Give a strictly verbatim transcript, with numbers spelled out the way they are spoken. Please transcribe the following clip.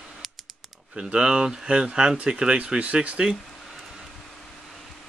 Up and down, hand, hand articulates three sixty.